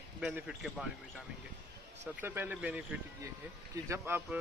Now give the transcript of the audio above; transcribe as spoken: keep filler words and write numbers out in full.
Benefit के बारे में जानेंगे। सबसे पहले बेनिफिट ये है कि जब आप।